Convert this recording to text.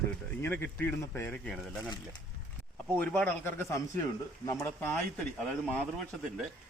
ഇങ്ങനെ കെട്ടിയിടുന്ന പേരൊക്കെയാണ് ഇതെല്ലാം, കണ്ടില്ലേ? അപ്പോൾ ഒരുപാട് ആൾക്കാർക്ക് സംശയമുണ്ട്, നമ്മുടെ തായ്തടി, അതായത് മാതൃവൃക്ഷത്തിന്റെ